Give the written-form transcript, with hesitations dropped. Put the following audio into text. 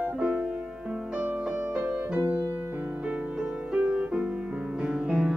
(no speech)